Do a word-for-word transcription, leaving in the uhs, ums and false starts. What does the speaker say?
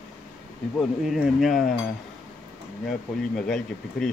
Λοιπόν, είναι μια, μια πολύ μεγάλη και πικρή.